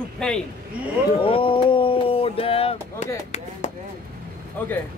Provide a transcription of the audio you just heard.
Pain. Oh, damn. Okay. Okay.